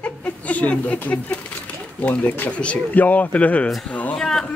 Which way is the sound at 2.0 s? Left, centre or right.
Centre.